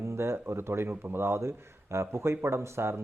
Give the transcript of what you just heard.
இந்த ஒரு தொழில்நுட்பம், அதாவது புகைப்படம் சார்ந்த.